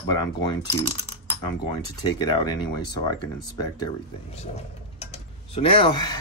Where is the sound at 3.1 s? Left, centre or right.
Centre.